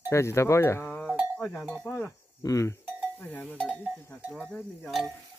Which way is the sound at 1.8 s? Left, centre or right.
Left.